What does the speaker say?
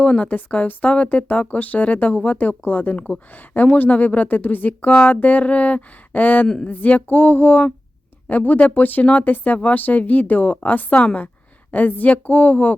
Натискаю "Вставити", також редагувати обкладинку. Можна вибрати, друзі, кадр, з якого буде починатися ваше відео, а саме з якого.